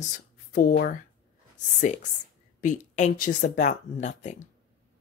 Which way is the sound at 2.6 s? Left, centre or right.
Left.